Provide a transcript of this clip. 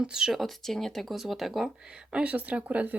Trzy odcienie tego złotego. Moja siostra akurat